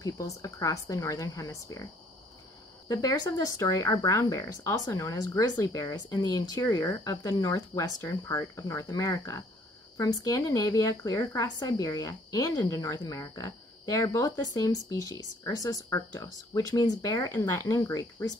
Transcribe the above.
Peoples across the Northern Hemisphere. The bears of this story are brown bears, also known as grizzly bears, in the interior of the northwestern part of North America. From Scandinavia clear across Siberia and into North America, they are both the same species, Ursus arctos, which means bear in Latin and Greek, respectively.